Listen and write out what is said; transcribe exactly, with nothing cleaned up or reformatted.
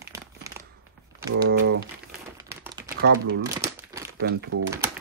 Uh, cablul pentru